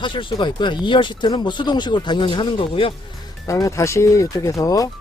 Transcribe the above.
하실 수가 있고요. 2열 시트는 뭐 수동식으로 당연히 하는 거고요. 그 다음에 다시 이쪽에서.